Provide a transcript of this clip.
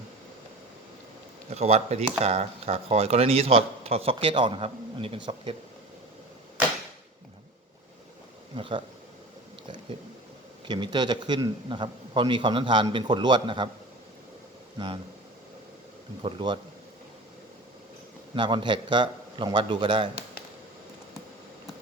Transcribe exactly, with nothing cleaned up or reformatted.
แล้วก็วัดไปที่ขาขาคอย กรณีถอดถอดซ็อกเก็ตออกนะครับ อันนี้เป็นซ็อกเก็ต นะครับ แต่ เข็มมิเตอร์จะขึ้นนะครับ เพราะมีความต้านทานเป็นขดลวดนะครับ นะ เป็นขดลวด หน้า contact ก็ลองวัดดูก็ได้